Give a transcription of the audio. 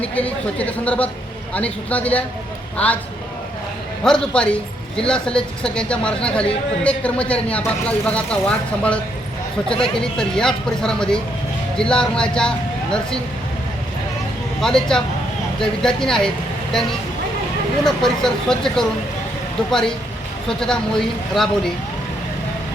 केली. स्वच्छतेसंदर्भात अनेक सूचना दिल्या. आज भर दुपारी जिल्हा शल्य चिकित्सक यांच्या मार्गदर्शनाखाली प्रत्येक कर्मचाऱ्यांनी आपापला विभागाचा वार्ड सांभाळत स्वच्छता केली. तर याच परिसरामध्ये जिल्हा रुग्णालयाच्या नर्सिंग कॉलेजच्या ज्या विद्यार्थिनी आहेत, त्यांनी पूर्ण परिसर स्वच्छ करून दुपारी स्वच्छता मोहीम राबवली.